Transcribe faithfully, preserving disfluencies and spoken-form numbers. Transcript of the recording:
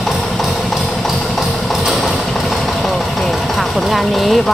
โอเคฝากผลงานนี้